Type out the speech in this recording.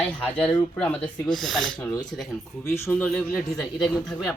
হাজারের উপরে আমাদের সিকোয়েন্সের কালেকশন রয়েছে। দেখেন খুবই সুন্দর লেভেলের ডিজাইন, এটা কিন্তু থাকবে।